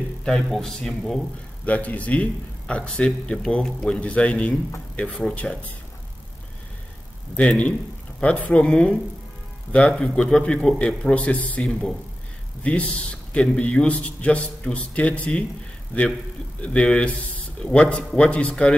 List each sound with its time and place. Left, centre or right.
0.2 s a man's voice: centre
1.7 s a man's voice: centre
7.3 s a man's voice: centre
16.6 s a man's voice: centre